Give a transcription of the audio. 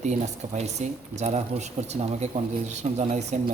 3 আজকে পাইছি। যারা হোস্ট করছেন আমাকে কনগ্রেচুলেশন জানাইছেন।